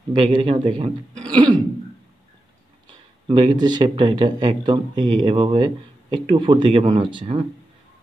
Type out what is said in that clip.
ব্যাগের এখানে দেখেন, ব্যাগের যে শেপটা এটা একদম এই এভাবে একটু উপর দিকে মনে হচ্ছে, হ্যাঁ।